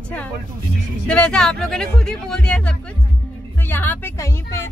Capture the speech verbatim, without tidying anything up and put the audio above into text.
अच्छा, तो वैसे आप लोगों ने खुद ही बोल दिया सब कुछ। तो यहाँ पे कहीं पे।